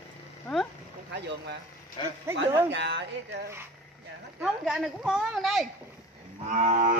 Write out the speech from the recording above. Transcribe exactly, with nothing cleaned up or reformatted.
Hả? Cũng thả vườn mà. Thả vườn. Gà ít nhà hết. Không, gà này cũng ngon lắm đây.